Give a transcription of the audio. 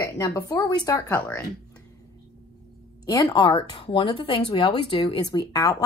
Okay, now before we start coloring, in art, one of the things we always do is we outline.